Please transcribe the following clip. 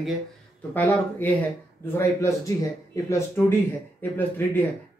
तो पहला रुकन ए है, दूसरा ए प्लस डी है, ए प्लस 2d है, ए प्लस 3d है।